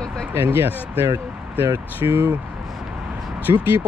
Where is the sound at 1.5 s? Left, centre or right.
Right.